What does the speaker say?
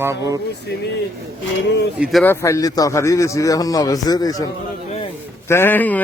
মাহবুব। ইতারা ফাইল্লে তরকারি বেচিবে, এহন ন বেচের এইসব। ঠেং।